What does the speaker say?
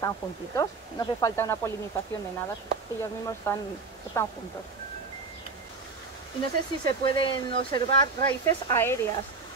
Están juntitos, no hace falta una polinización de nada, ellos mismos están juntos. Y no sé si se pueden observar raíces aéreas.